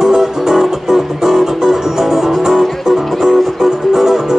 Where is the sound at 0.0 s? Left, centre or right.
Centre.